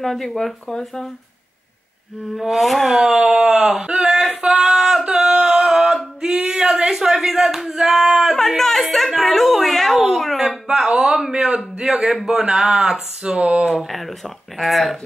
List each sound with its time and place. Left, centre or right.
0.0 s speech: centre
0.7 s speech: centre
2.3 s speech: centre
2.9 s speech: centre
3.4 s a sound: right
3.9 s speech: centre
4.4 s a sound: centre
8.4 s speech: centre
10.9 s a sound: centre
11.2 s speech: centre
13.2 s a sound: right
13.7 s speech: centre